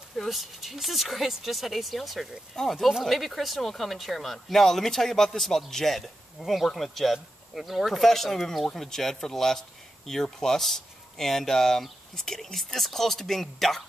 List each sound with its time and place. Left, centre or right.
0.2 s speech: centre